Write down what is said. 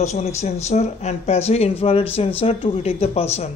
Sonic sensor and passive infrared sensor to detect the person.